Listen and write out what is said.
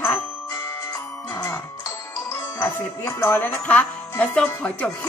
ค่ะ ค่ะเสร็จเรียบร้อยแล้วนะคะน้าส้มขอจบคลิป